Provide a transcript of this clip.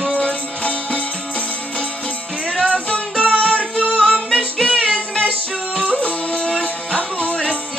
Kirazım dortum meş gezmeşun. Ahures.